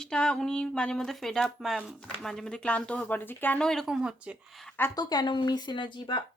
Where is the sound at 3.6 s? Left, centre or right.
Centre.